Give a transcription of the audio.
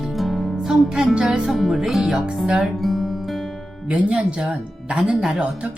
성탄절 선물의 역설. 몇 년 전 나는 나를 어떻게